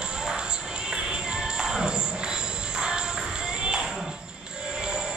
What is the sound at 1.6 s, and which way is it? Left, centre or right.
Music, centre.